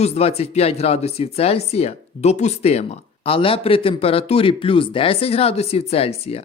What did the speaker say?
25 градусів Цельсія допустима. Але при температурі плюс 10 градусів Цельсія.